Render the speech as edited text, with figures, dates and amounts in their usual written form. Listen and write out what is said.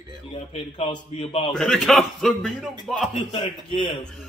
You gotta pay the cost to be a boss. Pay the cost to be the boss. I guess.